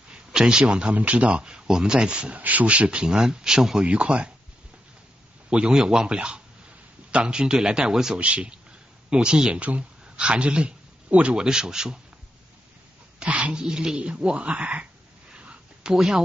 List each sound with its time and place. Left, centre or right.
0.1 s a man's voice: centre
2.3 s speech: right
3.1 s speech: centre
3.9 s speech: right
5.5 s speech: centre
8.2 s speech: right
11.3 s speech: centre
13.5 s speech: centre
15.3 s a sound: centre